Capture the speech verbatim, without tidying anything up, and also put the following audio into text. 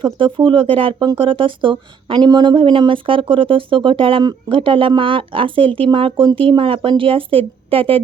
फक्त फूल वगैरे अर्पण करत असतो आणि मनोभावे नमस्कार करत असतो. घटाला घटाला माळ असेल ती माळ, कोणतीही माळ आपण जी असते त्या त्या.